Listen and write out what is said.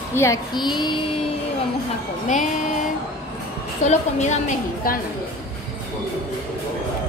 Y aquí vamos a comer solo comida mexicana.